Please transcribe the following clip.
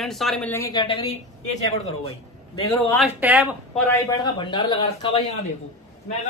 सारे मिल जाएंगे कैटेगरी। ये चेकआउट करो भाई, देख लो आज टैब और आईपैड का भंडार लगा रखा भाई। यहाँ देखो मैं।